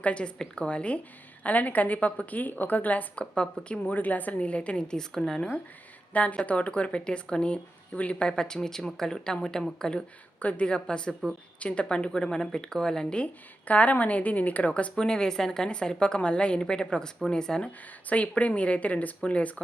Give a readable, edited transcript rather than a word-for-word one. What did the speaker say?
ముక్కలు చేసి పెట్టుకోవాలి. అలానే కందిపప్పుకి ఒక గ్లాస్ పప్పుకి 3 గ్లాసుల నీళ్ళు అయితే నేను తీసుకున్నాను. దాంట్లో తోటకూర పెట్టేసుకొని ఉల్లిపాయ, పచ్చిమిర్చి ముక్కలు, టమోటా ముక్కలు, కొద్దిగా పసుపు, చింతపండు కూడా మనం పెట్టుకోవాలండి. కారం అనేది నేను ఇక్కడ ఒక స్పూనే వేసాను, కానీ సరిపోక మళ్ళీ ఎనిపేటప్పుడు ఒక స్పూన్ వేసాను. సో ఇప్పుడే మీరైతే 2 స్పూన్లు వేసుకోండి.